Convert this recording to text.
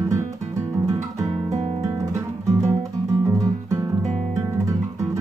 (no speech)